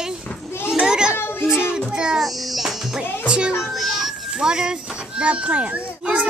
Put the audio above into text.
Move to water the plant. Here's